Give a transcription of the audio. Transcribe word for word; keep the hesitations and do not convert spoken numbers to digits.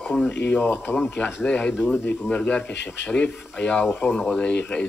Kun iyo tobankii aan isleeyahay dowladdii kumeel gaarka Sheekh Shariif ayaa wuxuu noqday.